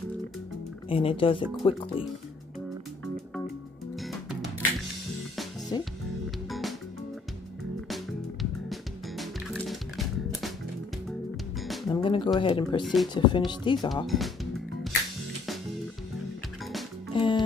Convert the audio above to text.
And it does it quickly. See? I'm going to go ahead and proceed to finish these off. And